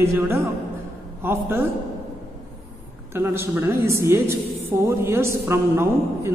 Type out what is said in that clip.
ஏஜை விட ஆஃப்டர், நல்லா அண்டர்ஸ்டாண்ட் பண்ணுங்க, his age 4 years from now.